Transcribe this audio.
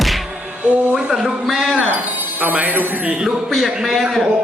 โอ้ยแต่ลุกแม่น่ะ เอาไหมลูกพี่ ลุกเปียกแม่เนี่ย